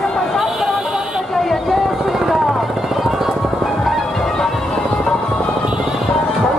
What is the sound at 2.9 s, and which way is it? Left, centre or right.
Music, centre.